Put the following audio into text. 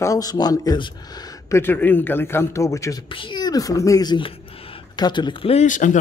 House. One is Peter in Gallicantu, which is a beautiful, amazing Catholic place, and the